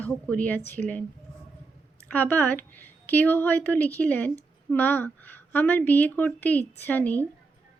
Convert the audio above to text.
করিয়াছিলেন। আবার কেহ হয়তো লিখিলেন, মা, আমার বিয়ে করতে ইচ্ছা নেই।